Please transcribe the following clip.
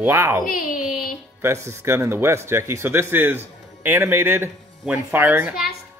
Wow. Fastest gun in the West, Jackie. So this is animated when firing. Fast.